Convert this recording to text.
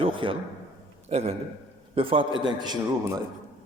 Okuyalım. Efendim, vefat eden kişinin ruhuna.